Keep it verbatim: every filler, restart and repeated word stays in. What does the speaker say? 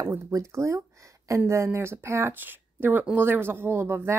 With wood glue. And then there's a patch. There were, well, there was a hole above that.